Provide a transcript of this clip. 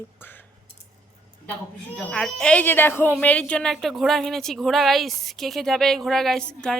আর এই যে দেখো, মেরির জন্য একটা ঘোড়া কিনেছি, ঘোড়া গাইস। কে কে যাবে ঘোড়া গাইস?